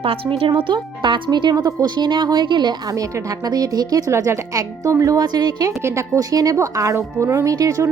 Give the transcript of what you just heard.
5 মিনিটের মতো। 5 মিনিটের মতো কষিয়ে নেওয়া হয়ে গেলে আমি একটা ঢাকনা দিয়ে ঢেকে চুলার জালটা একদম লো আঁচে রেখে চিকেনটা কষিয়ে নেব আরও 15 মিনিটের জন্য।